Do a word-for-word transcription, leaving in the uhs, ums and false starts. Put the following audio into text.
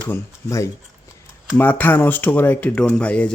দেখুন ভাই, মাথা নষ্ট করা একটি ড্রোন ভাই। এই যে।